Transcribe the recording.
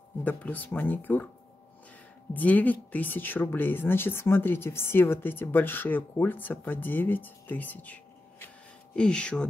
Да плюс маникюр. 9000 рублей. Значит, смотрите, все вот эти большие кольца по 9000. И еще.